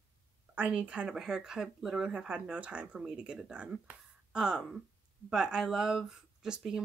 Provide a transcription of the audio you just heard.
I need kind of a haircut. Literally have had no time for me to get it done. But I love just being